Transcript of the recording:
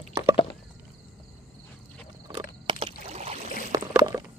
(no speech)